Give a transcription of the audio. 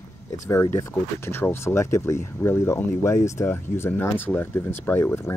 It's very difficult to control selectively. Really, the only way is to use a non-selective and spray it with